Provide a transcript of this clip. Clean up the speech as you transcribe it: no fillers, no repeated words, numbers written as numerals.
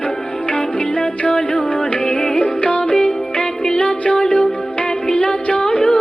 একলা চলো রে, তবে একলা চলো, একলা চলো।